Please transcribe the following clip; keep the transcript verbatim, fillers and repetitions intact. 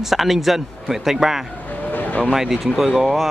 Xã Ninh Dân, huyện Thanh Ba. Hôm nay thì chúng tôi có.